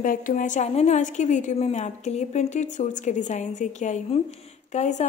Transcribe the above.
Back to my channel. आज की video में मैं आपके लिए प्रिंटेड सूट्स के डिज़ाइन लेके आई हूँ। गाइस,